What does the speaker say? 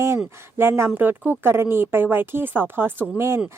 ม่น และนำรถคู่กรณีไปไว้ที่สภ.สูงเม่น